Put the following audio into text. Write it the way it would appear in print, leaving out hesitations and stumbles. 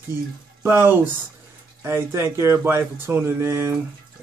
Boss. Hey, thank everybody for tuning in.